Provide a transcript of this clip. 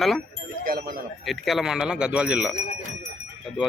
మండలం? ఇటిక్యాల మండలం, గద్వాల జిల్లా. గద్వాల.